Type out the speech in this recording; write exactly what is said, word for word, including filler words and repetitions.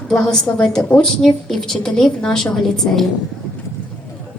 Благословити учнів і вчителів нашого ліцею.